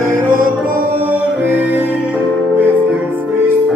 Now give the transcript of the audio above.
Glory with your free.